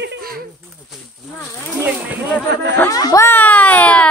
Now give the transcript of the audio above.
Vaya.